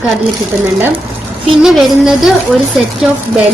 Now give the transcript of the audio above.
അതിൽ കിട്ടുന്നുണ്ട്. പിന്നെ വരുന്നത് ഒരു സെറ്റ് ഓഫ്.